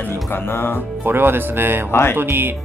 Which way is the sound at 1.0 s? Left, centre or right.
Right.